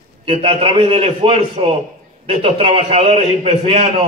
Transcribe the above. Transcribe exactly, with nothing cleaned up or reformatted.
Que a través del esfuerzo de estos trabajadores ypfianos.